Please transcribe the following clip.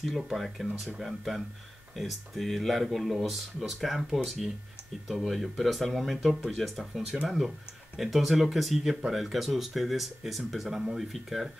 Estilo para que no se vean tan largos los campos y todo ello. Pero hasta el momento pues ya está funcionando. Entonces lo que sigue para el caso de ustedes es empezar a modificar.